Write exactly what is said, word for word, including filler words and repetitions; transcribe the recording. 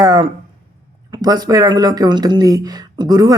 పసుపు రంగులోకి ఉంటుంది. గురువు.